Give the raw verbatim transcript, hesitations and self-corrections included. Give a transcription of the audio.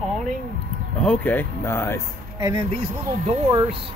Awning. Okay, nice. And then these little doors.